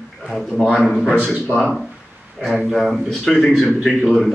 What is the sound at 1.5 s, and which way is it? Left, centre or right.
Speech, left.